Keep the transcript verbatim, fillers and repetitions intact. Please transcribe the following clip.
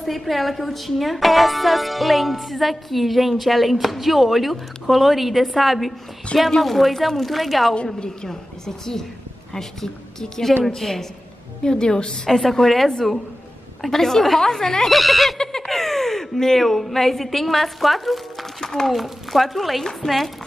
Mostrei pra ela que eu tinha essas lentes aqui, gente. É lente de olho colorida, sabe? E é uma coisa muito legal. Deixa eu abrir aqui, ó. Esse aqui, acho que... Que, que é gente, cor que é essa? Meu Deus. Essa cor é azul. Aqui, parece ó. Rosa, né? Meu, mas e tem umas quatro, tipo, quatro lentes, né?